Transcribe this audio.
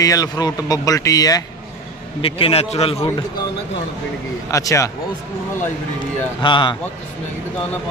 Real fruit bubble tea है, Bikki natural food. दुकान है खान पीने की। अच्छा। वो स्कूल में लाइब्रेरी है। हाँ। वो चश्मे की दुकान है।